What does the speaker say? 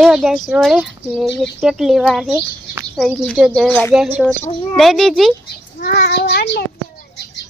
જાય રોડે ને કેટલી વાર છે હજી જો દેવા જાય રોડ. દઈ દીધી.